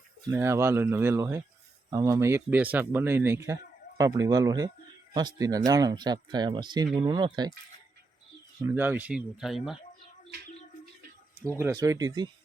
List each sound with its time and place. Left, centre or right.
0.3 s speech: centre
8.6 s speech: centre
11.4 s speech: centre